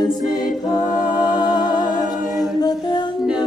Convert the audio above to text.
May part, but they'll